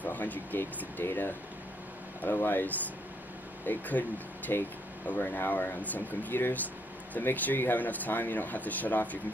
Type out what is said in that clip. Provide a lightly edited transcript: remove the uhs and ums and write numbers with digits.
100 gigs of data. Otherwise, it could take over an hour on some computers. So make sure you have enough time. You don't have to shut off your computer.